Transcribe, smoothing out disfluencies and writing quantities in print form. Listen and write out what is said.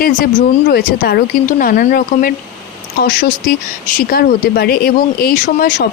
যে ভ্রূণ রয়েছে তারও কিন্তু নানান রকমের অস্বস্তি শিকার হতে পারে এবং এই সময়।